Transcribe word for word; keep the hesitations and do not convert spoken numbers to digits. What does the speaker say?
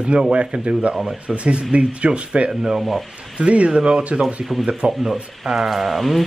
There's no way I can do that on it. So this is, these just fit and no more. So these are the motors, obviously come with the prop nuts and